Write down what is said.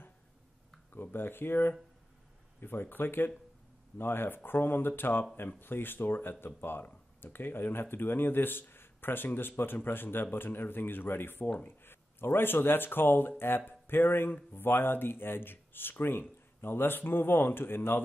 Go back here. If I click it, now I have Chrome on the top and Play Store at the bottom. Okay, I don't have to do any of this, pressing this button, pressing that button, everything is ready for me. All right, so that's called app pairing via the Edge screen. Now let's move on to another.